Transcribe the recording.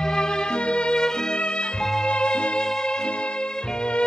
(no speech)